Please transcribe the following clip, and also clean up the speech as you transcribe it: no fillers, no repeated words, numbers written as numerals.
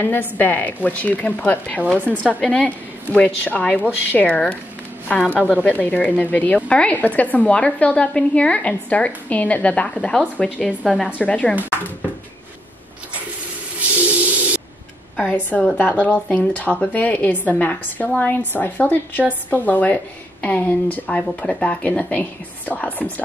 And this bag, which you can put pillows and stuff in it, which I will share a little bit later in the video. All right, let's get some water filled up in here and start in the back of the house, which is the master bedroom. All right, so that little thing, the top of it is the Maxfill line. So I filled it just below it and I will put it back in the thing. It still has some stuff.